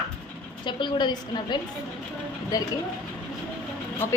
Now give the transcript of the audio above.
చెప్పులు కూడా తీసుకున్నా ఫ్రెండ్స్ ఇద్దరికి. మా.